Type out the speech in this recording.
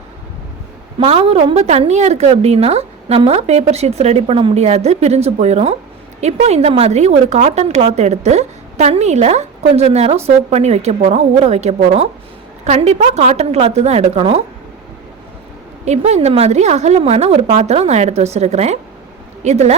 மாவு ரொம்ப தண்ணியாக இருக்குது அப்படின்னா நம்ம paper sheets ready பண்ண முடியாது, பிரிஞ்சு போயிடும். இப்போ இந்த மாதிரி ஒரு காட்டன் கிளாத் எடுத்து தண்ணியில் கொஞ்சம் நேரம் சோக் பண்ணி வைக்க போகிறோம், ஊற வைக்க போகிறோம். கண்டிப்பாக காட்டன் கிளாத்து தான் எடுக்கணும். இப்போ இந்த மாதிரி அகலமான ஒரு பாத்திரம் நான் எடுத்து வச்சுருக்கிறேன். இதில்